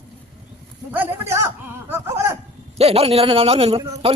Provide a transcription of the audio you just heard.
ஏய், நவரு, நவரு, நவரு, நவரு.